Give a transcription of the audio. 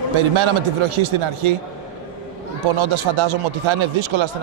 Περιμέναμε τη βροχή στην αρχή, υπονοώντας, φαντάζομαι, ότι θα είναι δύσκολα στην